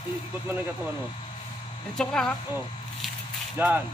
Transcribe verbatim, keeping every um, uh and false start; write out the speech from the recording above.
Ikot mo ng katawan mo. Diretso ka ha. Oh. Diyan.